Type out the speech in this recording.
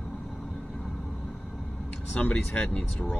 Somebody's head needs to roll.